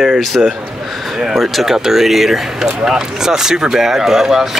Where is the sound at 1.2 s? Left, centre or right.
Centre.